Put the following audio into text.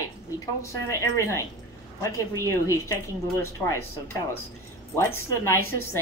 We told Santa everything. Lucky for you, he's checking the list twice, so tell us, what's the nicest thing?